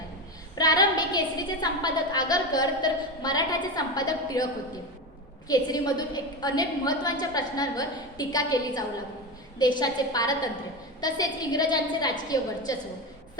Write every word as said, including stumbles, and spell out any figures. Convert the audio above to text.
प्रारंभी केसरीचे संपादक आगरकर तर मराठाचे संपादक टिळक होते. केसरीमधून एक अनेक महत्त्वाच्या प्रश्नांवर टीका केली जाऊ लागली. देशाचे पारतंत्र्य तसेच इंग्रजांचे राजकीय वर्चस्व.